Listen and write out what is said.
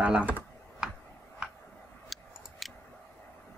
35.